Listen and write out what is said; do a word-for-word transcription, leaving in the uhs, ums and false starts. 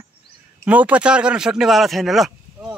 म उपचार गर्न सक्नेवाला छैन। ल।